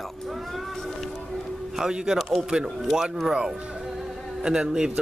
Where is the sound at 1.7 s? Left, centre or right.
Centre.